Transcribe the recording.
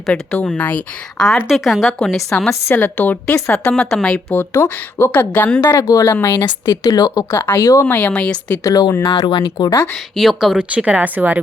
పెడుతూ ఉన్నాయి. ఆర్థికంగా కొన్ని సమస్యలతోటి సతమతమైపోతూ ఒక గందరగోళమైన స్థితిలో, ఒక అయోమయమయ స్థితిలో ఉన్నారు అని కూడా ఈ యొక్క వృశ్చిక రాశి వారి.